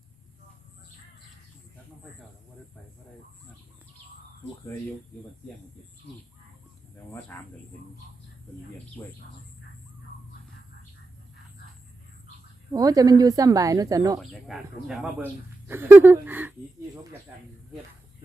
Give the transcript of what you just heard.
จักน้ำพระเจ้าเราบ่ได้ไปบ่ได้นั่น ลูกเคยอยู่บ้านเสี่ยงเมื่อกี้ แล้วมาถามกันเห็นเพิ่นเลี้ยงกล้วยเนาะ โอ้จะมันอยู่สำบายเนาะจ้ะเนาะ บรรยากาศผมอยากมาเบิ่งผมอยากมาเบิ่งวิถีที่ผมอยากกันเฮ็ด